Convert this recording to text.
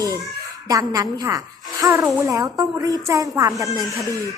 ง ดังนั้นค่ะ ถ้ารู้แล้วต้องรีบแจ้งความดำเนินคดี